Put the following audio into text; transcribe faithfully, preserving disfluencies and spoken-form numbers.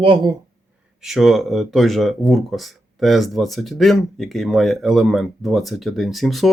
Увагу, що той же Wurkkos T S двадцять один, який має елемент двадцять один сімсот,